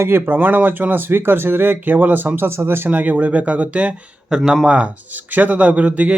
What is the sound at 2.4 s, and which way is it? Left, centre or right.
Speech, right.